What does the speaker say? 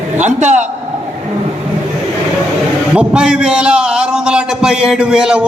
అంత 30,677.